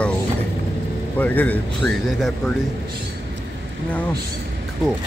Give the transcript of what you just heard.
But look at the trees, ain't that pretty? No? Cool.